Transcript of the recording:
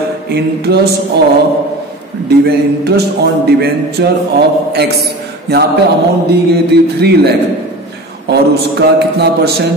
Interest on debenture of X, यहाँ पे amount दी गई थी 3 लाख और उसका कितना परसेंट?